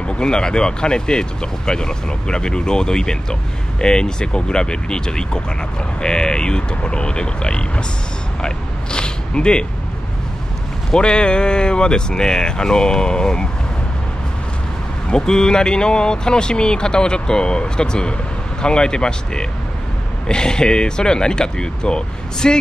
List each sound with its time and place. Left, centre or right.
0.0 s speech: centre
8.4 s a sound: left
10.9 s speech: left
15.0 s speech: centre